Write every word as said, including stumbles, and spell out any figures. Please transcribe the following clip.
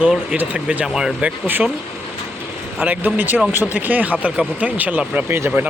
এটা থাকবে জামার ব্যাক পোর্শন, আর একদম নিচের অংশ থেকে হাতার কাপড়টা ইনশাল্লাহ আপনারা পেয়ে যাবেন।